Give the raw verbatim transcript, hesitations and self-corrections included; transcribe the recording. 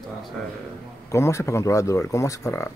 Entonces, ¿Cómo haces para controlar el dolor? ¿Cómo haces para